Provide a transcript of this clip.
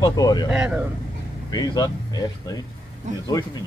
Palmatória. É, não. Fez a festa, hein? 18 meninos.